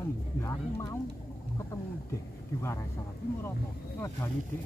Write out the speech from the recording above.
Lah aku mau ketemu dek diwarai Jawa Timur apa? Nglegani dek.